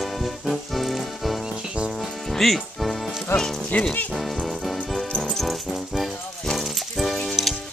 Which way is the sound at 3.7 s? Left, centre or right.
Left.